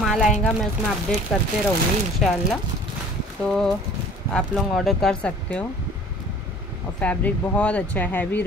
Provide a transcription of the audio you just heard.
माल आएगा मैं उसमें अपडेट करते रहूँगी इंशाअल्लाह, तो आप लोग ऑर्डर कर सकते हो। और फैब्रिक बहुत अच्छा है, हैवी।